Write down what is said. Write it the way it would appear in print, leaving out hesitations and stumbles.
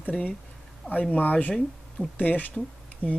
Entre a imagem, o texto e